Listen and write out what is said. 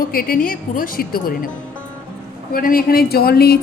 কেটে নিয়ে পুরো সিদ্ধ করে নেব। এবার আমি এখানে জল নিয়েছি।